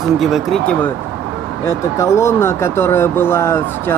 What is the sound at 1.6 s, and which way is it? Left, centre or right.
Speech, left.